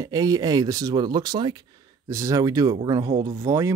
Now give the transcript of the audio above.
AA, this is what it looks like. This is how we do it. We're going to hold volume.